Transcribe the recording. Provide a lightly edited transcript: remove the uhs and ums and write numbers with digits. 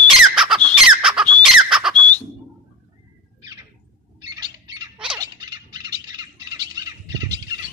(no speech)